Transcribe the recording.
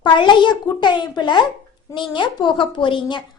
பழைய கூட்டமைப்புல நீங்க போக போறீங்க.